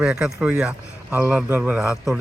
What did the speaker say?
একাত্র হইয়া আল্লাহর দরবারে হাত তোলে।